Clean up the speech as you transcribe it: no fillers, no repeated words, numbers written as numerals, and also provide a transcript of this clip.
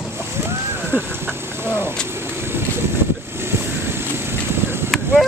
Oh.